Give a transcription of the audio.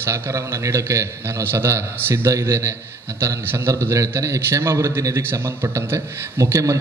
ಸಹಕಾರವನ್ನು ನೀಡೋಕ್ಕೆ ನಾನು ಸದಾ ಸಿದ್ಧ ಇದ್ದೇನೆ ಅಂತ ನಾನು ಈ ಸಂದರ್ಭದಲ್ಲಿ ಹೇಳ್ತೇನೆ. ಈ ಕ್ಷೇಮಾಭಿವೃದ್ಧಿ ನಿಧಿಗೆ ಸಂಬಂಧಪಟ್ಟಂತೆ ಮುಖ್ಯಮಂತ್ರಿ.